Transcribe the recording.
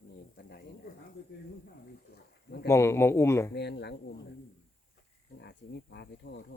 นี่ปานใดนะ มันก็ มองอุ้มน่ะ แม่นหลังอุ้มน่ะ มันอาจสิมีปลาไปท่อ